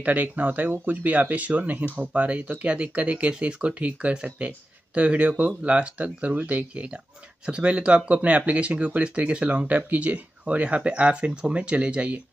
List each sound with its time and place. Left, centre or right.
0.0 s speech: right